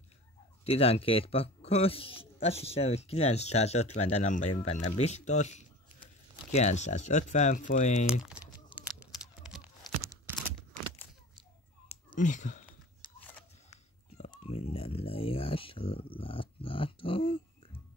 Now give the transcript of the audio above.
12 pakkos, azt hiszem, hogy 950, de nem vagyok benne biztos. 950 forint. Minden leírás, ha látnátok.